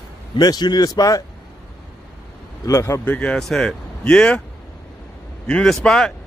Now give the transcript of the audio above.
Miss, you need a spot? Look, her big ass head. Yeah? You need a spot?